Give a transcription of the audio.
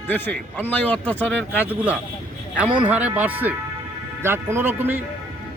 দেশে অন্যায় অত্যাচারের কাজগুলা এমন হারে বাড়ছে যা কোনো রকমই।